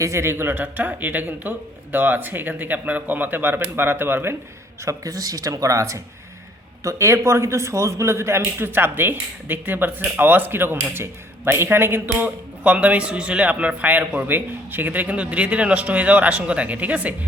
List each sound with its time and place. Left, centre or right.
0.0 s a man's voice: right
4.9 s a man's voice: right
12.6 s a man's voice: right